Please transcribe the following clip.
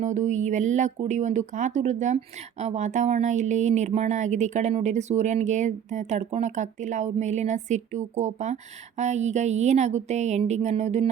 ಅನ್ನೋದು ಇವೆಲ್ಲ ಕೂಡಿ ಒಂದು ಕಾತುರದ ವಾತಾವರಣ ಇಲ್ಲಿ ನಿರ್ಮಾಣ ಆಗಿದೆ. ಈ ಕಡೆ ನೋಡಿದ್ರೆ ಸೂರ್ಯನಿಗೆ ತಡ್ಕೊಳಕ್ಕಾಗ್ತಿಲ್ಲ ಅವ್ರ ಮೇಲಿನ ಸಿಟ್ಟು, ಕೋಪ. ಈಗ ಏನಾಗುತ್ತೆ ಎಂಡಿಂಗ್ ಅನ್ನೋದನ್ನ.